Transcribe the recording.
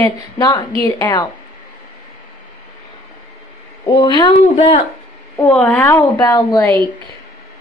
Not get out. Or how about like.